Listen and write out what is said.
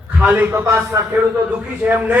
ખાલી કપાસના ખેડૂતો દુખી છે એમ નહીં.